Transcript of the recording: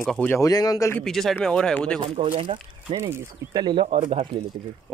का हो जाएगा अंकल की पीछे साइड में और है वो देखो। शाम का हो जाएगा। नहीं नहीं, इतना ले लो और घास ले लो तुझे।